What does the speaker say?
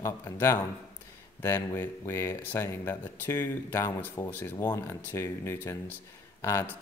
up and down, then we're saying that the two downwards forces, 1 and 2 newtons, add